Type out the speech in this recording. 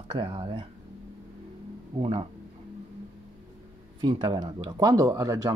Creare una finta venatura. Quando adagiamo